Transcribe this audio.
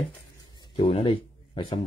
Chùi nó đi rồi xong.